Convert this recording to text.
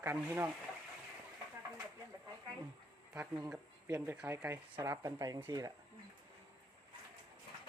กันพี่น้อง พักหนึ่งก็เปลี่ยนไปขายไก่ พักหนึ่งก็เปลี่ยนไปขายไก่สลับกันไปจังซี่แหละ